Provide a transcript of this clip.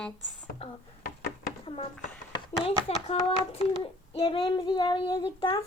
Evet. Hop. Tamam. Neyse, kahvaltı yemeğimizi yedikten